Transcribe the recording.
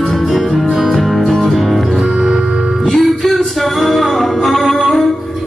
You can talk.